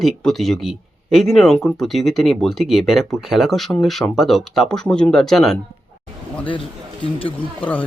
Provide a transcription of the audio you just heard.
প্রতিযোগী। এই দিনের অঙ্কন প্রতিযোগিতা নিয়ে বলতে গিয়ে ব্যারাকপুর খেলাঘর সংঘের সম্পাদক তাপস মজুমদার জানান, আমাদের তিনটে গ্রুপ করা।